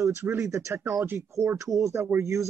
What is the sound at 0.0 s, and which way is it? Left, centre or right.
Speech, right.